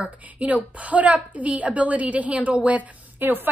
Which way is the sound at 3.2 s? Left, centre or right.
Right.